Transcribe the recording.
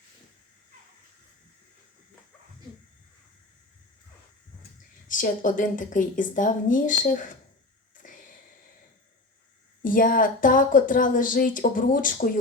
Ще один такий із давніших. Я та, котра лежить обручкою.